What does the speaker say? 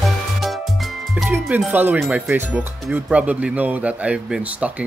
If you've been following my Facebook, you'd probably know that I've been stocking